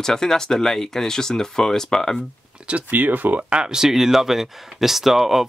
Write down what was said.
I think that's the lake, and it's just in the forest, but I'm just beautiful. Absolutely loving the style of